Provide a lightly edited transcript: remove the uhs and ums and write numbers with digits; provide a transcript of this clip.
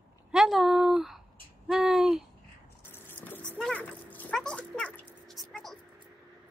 Hello. Hi.